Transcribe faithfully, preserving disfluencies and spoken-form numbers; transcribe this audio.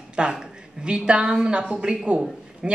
Tak, vítám na publiku.